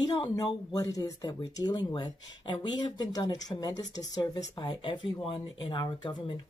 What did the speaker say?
We don't know what it is that we're dealing with, and we have been done a tremendous disservice by everyone in our government.